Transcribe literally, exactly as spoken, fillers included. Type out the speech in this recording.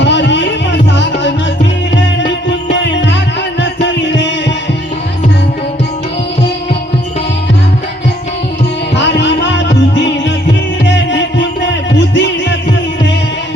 થાળીમાં શાક નથી રે, નિકુંજને નાક નથી રે. થાળીમાં દૂધી નથી રે, નિકુંજને બુદ્ધિ નથી રે.